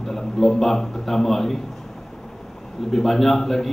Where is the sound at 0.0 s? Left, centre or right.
Centre.